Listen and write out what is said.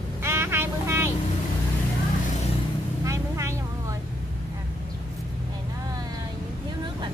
A22 22 nha mọi người. Này nó thiếu nước là.